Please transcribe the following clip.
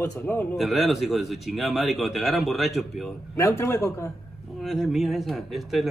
No, no. Te enredan los hijos de su chingada madre y cuando te agarran borracho, peor. Me da un trago de coca. No, no es mía esa. Esta es la